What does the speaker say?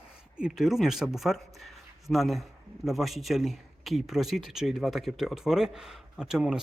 I tutaj również subwoofer, znany dla właścicieli Kii ProCeed, czyli dwa takie tutaj otwory. A czemu one